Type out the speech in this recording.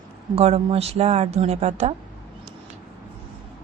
গরম মশলা আর ধনে পাতা।